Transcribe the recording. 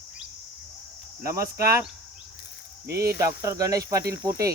नमस्कार, मी डॉक्टर गणेश पाटील पोटे.